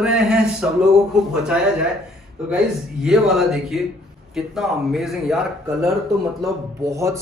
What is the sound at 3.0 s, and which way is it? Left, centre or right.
A man's voice, centre.